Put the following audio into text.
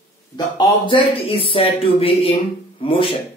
The object is said to be in motion.